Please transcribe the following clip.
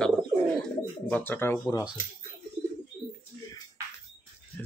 বাচ্চাটা উপরে আছে।